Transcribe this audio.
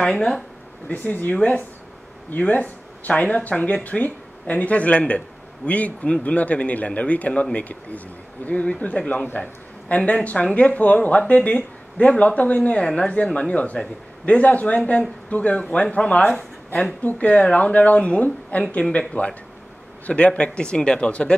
China, this is US, China, Chang'e 3, and it has landed. We do not have any lander. We cannot make it easily. It will take long time. And then Chang'e 4, what they did, they have lot of energy and money also, I think. They just went and went from Earth and took a round around moon and came back to Earth. So they are practicing that also.